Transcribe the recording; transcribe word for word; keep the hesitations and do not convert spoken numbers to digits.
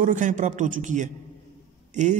रेखाएं प्राप्त हो चुकी है। ए।